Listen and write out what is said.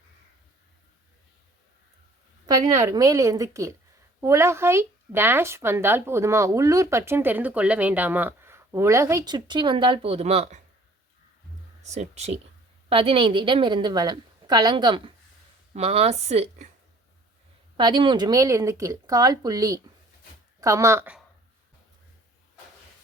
16 மேலிருந்து கீழ். உலகை டேஷ் வந்தால் போதுமா? உள்ளூர் பற்றியும் தெரிந்து கொள்ள வேண்டாமா? உலகை சுற்றி வந்தால் போதுமா? சுற்றி. 15 இடமிருந்து வலம். களங்கம், மாசு. 13 மேலிருந்து கீழ். கால் புள்ளி, கமா.